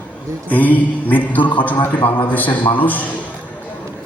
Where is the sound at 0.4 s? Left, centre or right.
Left.